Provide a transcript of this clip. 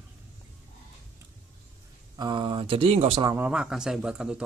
Jadi nggak usah lama-lama, akan saya buatkan tutorial.